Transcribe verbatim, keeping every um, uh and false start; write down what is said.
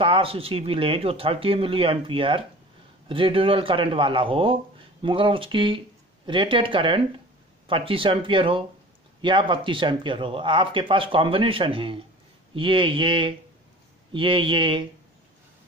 R C C B लें जो thirty milli ampere residual current वाला हो, मगर उसकी रेटेड करंट पच्चीस एम्पियर हो या बत्तीस एम्पियर हो। आपके पास कॉम्बिनेशन है, ये ये ये ये।